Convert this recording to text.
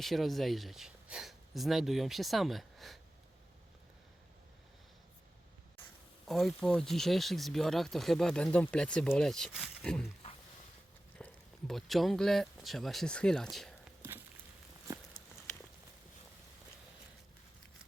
Się rozejrzeć. Znajdują się same. Oj, po dzisiejszych zbiorach to chyba będą plecy boleć. Bo ciągle trzeba się schylać.